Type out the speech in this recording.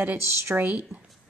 That it's straight.